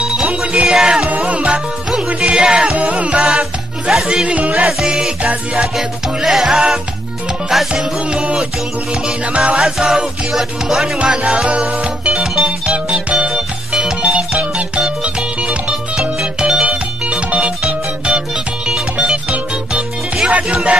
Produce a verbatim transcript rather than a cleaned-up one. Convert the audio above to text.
Mungu ndiye muumba, Mungu ndiye muumba. Mzazi ni mlezi, kazi yake kukulea. Kazi ngumu, uchungu mwingi na mawazo ukiwa tumboni mwanao. Ukiwa kiumbe.